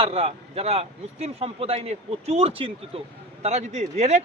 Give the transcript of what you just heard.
যারা মুসলিম সম্প্রদায় নিয়ে প্রচুর চিন্তিত, তারা যদি রেরেক।